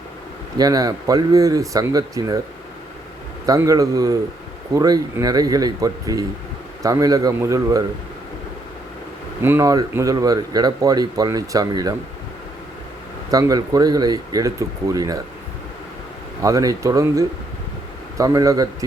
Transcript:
என பல்வேறு சங்கத்தினர் தங்களது குறை நிறைகளை பற்றி தமிழக முதல்வர், முன்னாள் முதல்வர் எடப்பாடி பழனிசாமியிடம் தங்கள் குறைகளை எடுத்து கூறினர். அதனைத் தொடர்ந்து தமிழகத்தின்.